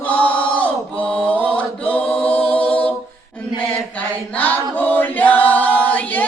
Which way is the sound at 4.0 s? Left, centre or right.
Left.